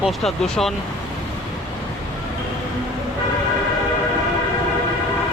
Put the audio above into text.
Poster দূষণ।